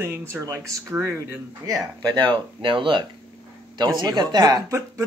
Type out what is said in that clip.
Things are like screwed and Yeah, but now look. Don't look at that. But.